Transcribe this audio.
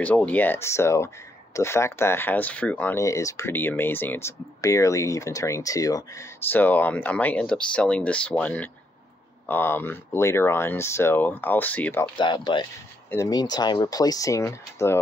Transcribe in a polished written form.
Old yet, so the fact that it has fruit on it is pretty amazing. It's barely even turning 2. So I might end up selling this one later on, so I'll see about that. But in the meantime, replacing the